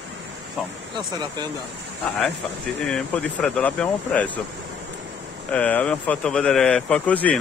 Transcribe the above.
Insomma. La serata è andata. Ah, infatti, un po' di freddo l'abbiamo preso. Abbiamo fatto vedere qualcosina.